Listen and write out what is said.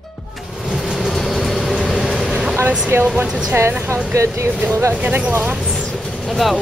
On a scale of 1 to 10, how good do you feel about getting lost? About